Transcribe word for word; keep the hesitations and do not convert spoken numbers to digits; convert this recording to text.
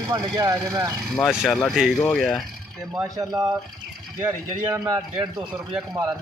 ونڈ کے آیا جے میں۔ ماشاءاللہ، ٹھیک ہو گیا۔ تے ماشاءاللہ دیہاڑی جیہڑی آ نا، میں ڈیڑھ دو سو روپیہ کما لیندا۔